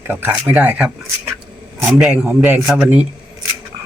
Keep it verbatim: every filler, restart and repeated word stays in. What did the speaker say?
ก็ขาดไม่ได้ครับ หอมแดงหอมแดงครับวันนี้